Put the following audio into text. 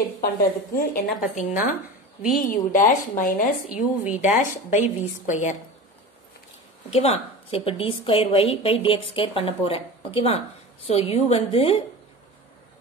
பண்ணுறதுக்கு என்ன பார்த்தீங்கன்னா, vu dash minus uv dash by v square, ஓகேவா? ஸோ இப்போ d square y by dx square பண்ண போகிறேன், ஓகேவா? ஸோ you வந்து